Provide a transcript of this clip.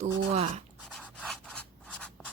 ตัว